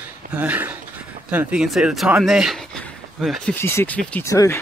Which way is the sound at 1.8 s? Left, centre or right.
Centre.